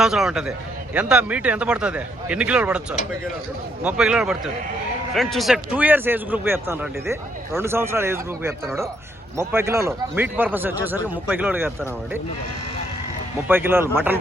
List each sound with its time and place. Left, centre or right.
0.0 s speech: centre
3.8 s a man's voice: centre
13.5 s a man's voice: centre